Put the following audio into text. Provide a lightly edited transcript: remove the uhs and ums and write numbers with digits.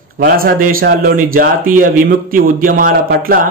వలస దేశాల్లోని జాతీయ విముక్తి ఉద్యమాల పట్ల